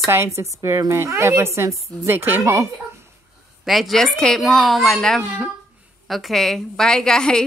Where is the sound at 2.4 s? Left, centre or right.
Right.